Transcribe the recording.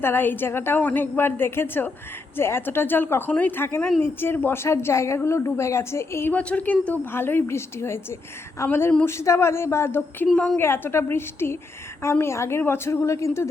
তারা এই জায়গাটাও অনেকবার দেখেছো যে এতটা জল কখনোই থাকে না, নিচের বসার জায়গাগুলো ডুবে গেছে। এই বছর কিন্তু ভালোই বৃষ্টি হয়েছে আমাদের মুর্শিদাবাদে বা দক্ষিণবঙ্গে। এতটা বৃষ্টি আমি আগের বছরগুলো কিন্তু।